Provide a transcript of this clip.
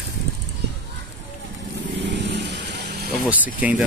Pra você que ainda